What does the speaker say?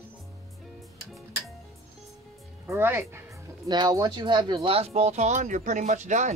Alright, now once you have your last bolt on, you're pretty much done.